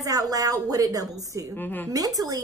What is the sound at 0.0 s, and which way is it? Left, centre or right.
A woman's voice, right.